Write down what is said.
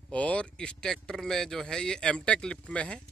और इस ट्रैक्टर में जो है ये एमटेक लिफ्ट में है।